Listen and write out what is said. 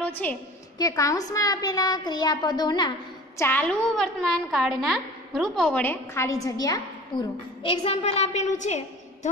છે કે કૌંસમાં આપેલા ક્રિયાપદોના ચાલુ વર્તમાન કાળના રૂપો વડે ખાલી જગ્યા પૂરો. એક્ઝામ્પલ આપેલું છે.